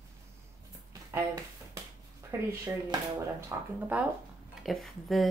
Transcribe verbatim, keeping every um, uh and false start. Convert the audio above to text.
I'm pretty sure you know what I'm talking about. If this